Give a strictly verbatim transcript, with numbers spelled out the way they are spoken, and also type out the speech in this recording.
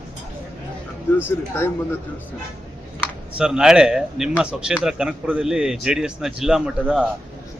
ನಾನು ತಿಳಿಸ್ತೀನಿ, ಟೈಮ್ ಬಂದ ತಿಳಿಸ್ತೀನಿ. ಸರ್, ನಾಳೆ ನಿಮ್ಮ ಸ್ವಕ್ಷೇತ್ರ ಕನಕಪುರದಲ್ಲಿ ಜೆ ಡಿ ಎಸ್ನ ಜಿಲ್ಲಾ ಮಟ್ಟದ.